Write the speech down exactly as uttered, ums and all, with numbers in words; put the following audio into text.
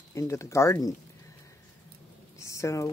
into the garden. So.